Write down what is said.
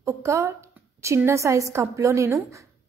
ఒక చిన్న సైజ్ కప్లో నేను